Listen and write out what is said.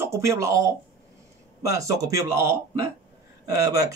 សុខភាពល្អ បាទ សុខភាពល្អណា បាទ។